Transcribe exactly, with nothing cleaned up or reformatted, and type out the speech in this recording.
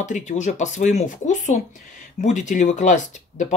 Смотрите уже по своему вкусу, будете ли вы класть дополнительно.